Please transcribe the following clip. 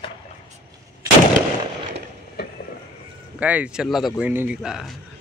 Guys चल रहा तो कोई नहीं निकला।